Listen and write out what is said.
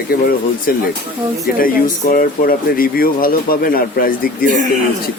একেবারে wholesale rate, যেটা use করার পর আপনি রিভিউ ভালো পাবেন আর প্রাইস দিক দিয়ে আপনি নিশ্চিত।